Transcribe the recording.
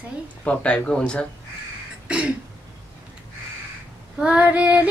Pop टाइपको हुन्छ।